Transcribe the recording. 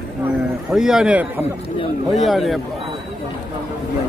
호이안의 밤, 호이안의.